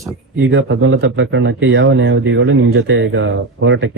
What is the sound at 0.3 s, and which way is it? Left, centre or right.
Speech, right.